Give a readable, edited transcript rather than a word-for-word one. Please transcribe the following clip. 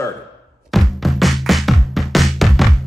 Started.